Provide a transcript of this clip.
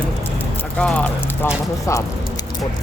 แล้วก็ลองมาทดสอบบท